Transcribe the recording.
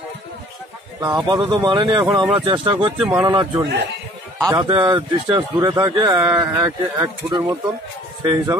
না, আপাতত মানেনি। এখন আমরা চেষ্টা করছি মানানোর জন্য, যাতে ডিস্টেন্স দূরে থাকে 1 ফুটের মতন, সেই হিসাবে।